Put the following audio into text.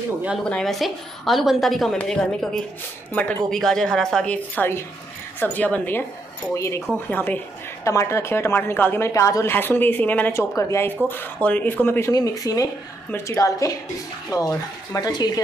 हो गया आलू बनाए। वैसे आलू बनता भी कम है मेरे घर में, क्योंकि मटर, गोभी, गाजर, हरा साग, ये सारी सब्जियां बन रही हैं। तो ये देखो यहाँ पे टमाटर रखे हुए, टमाटर निकाल दिया मैंने। प्याज और लहसुन भी इसी में मैंने चॉप कर दिया है इसको, और इसको मैं पीसूंगी मिक्सी में मिर्ची डाल के, और मटर छील के।